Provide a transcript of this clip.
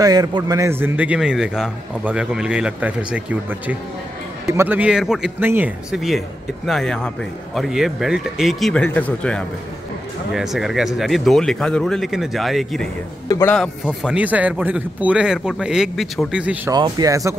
Airport मैंने ज़िंदगी में नहीं देखा और भव्या को मिल गई लगता है फिर से एक क्यूट बच्ची। मतलब ये एयरपोर्ट इतना ही है, सिर्फ ये इतना है यहाँ पे, और ये बेल्ट एक ही बेल्ट है, सोचो यहाँ पे ये ऐसे करके ऐसे जा रही है। दो लिखा ज़रूर है लेकिन जा एक ही रही है। बड़ा फनी सा एयरपोर्ट है क्योंकि पूरे एयरपोर्ट में एक भी छोटी सी शॉप या ऐसा।